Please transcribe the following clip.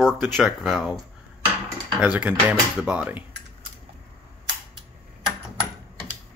Torque the check valve, as it can damage the body.